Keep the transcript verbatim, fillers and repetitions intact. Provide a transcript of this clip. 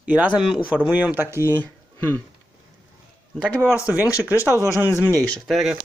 I razem uformują taki, hmm, taki po prostu większy kryształ złożony z mniejszych, tak jak.